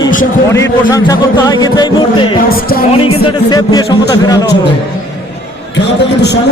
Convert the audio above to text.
মনির প্রশংসা করতে হয় কিন্তু এই মুহূর্তে মনি কিন্তু একটা সেভ দিয়ে সমতা ফেরালো। খেলাটা কিন্তু।